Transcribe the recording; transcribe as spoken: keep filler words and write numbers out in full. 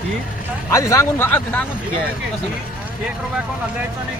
आधी सांगून आधी सांगून घ्या. तसं नाही. एक रुपया कोणाला द्यायचा नाही.